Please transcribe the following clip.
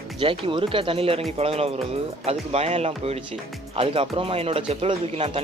Jackie ஒருக்கா தண்ணியில் இறங்கி பழகின பிறகு அதுக்கு பயம் எல்லாம் போயிடுச்சு. அதுக்கப்புறமா என்னோட செப்பலை தூக்கி நான்.